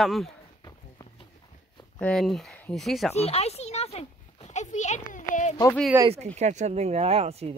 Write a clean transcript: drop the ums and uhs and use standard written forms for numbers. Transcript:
Something, then you see something. See, I see nothing. If we edited it, Hopefully you guys can catch something that I don't see.